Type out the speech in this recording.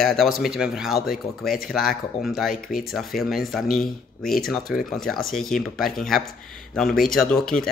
Dat was een beetje mijn verhaal dat ik wil kwijtraken, omdat ik weet dat veel mensen dat niet weten natuurlijk. Want ja, als jij geen beperking hebt, dan weet je dat ook niet.